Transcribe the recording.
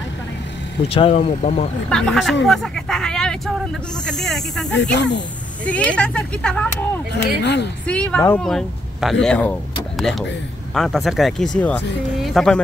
Muchachos, vamos, vamos. Vamos a las cosas que están allá, de hecho, donde fuimos aquel día, de aquí están cerquita. Vamos. Sí, están cerquita, vamos. Sí, vamos. Vamos, pues. Está lejos, está lejos. Ah, está cerca de aquí, sí, va. Sí. Está para.